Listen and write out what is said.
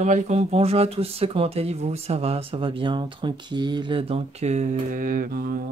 Alaikum, bonjour à tous, comment allez-vous? Ça va bien, tranquille. Donc,